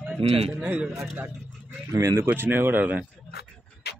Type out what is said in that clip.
మేము ఎందుకు వచ్చినాయో కూడా అర్థం.